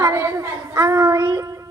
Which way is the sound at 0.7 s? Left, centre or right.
Right.